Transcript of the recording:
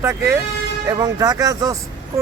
এবং ঢাকা জজ।